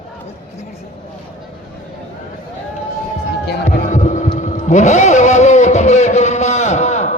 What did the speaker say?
ముందు వాళ్ళు తొందరగా ఎక్కడున్నా.